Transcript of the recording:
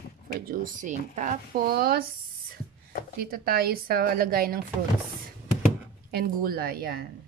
For juicing. Tapos, dito tayo sa lagay ng fruits and gulay. Yan.